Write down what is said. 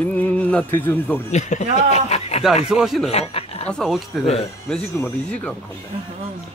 みんな手順通り。だから忙しいのよ。朝起きてね、飯食うまで1時間かかんだよ。